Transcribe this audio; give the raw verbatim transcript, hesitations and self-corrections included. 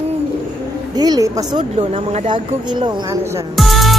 Dili pasudlo ng mga dagkog ilong ano siya.